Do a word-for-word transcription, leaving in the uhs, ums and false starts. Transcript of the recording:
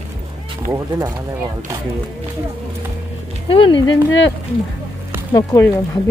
বহুত দিন অহা নাই মই শুৱালকুছি। সেইবোৰ নিজে নিজে নকৰিবা, ভাবি।